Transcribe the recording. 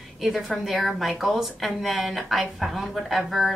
either from there or Michael's, and then I found whatever